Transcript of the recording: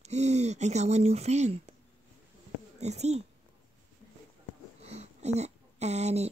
I got one new friend. Let's see. I got added.